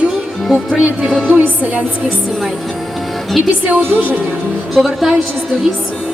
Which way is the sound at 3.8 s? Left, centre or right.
Right.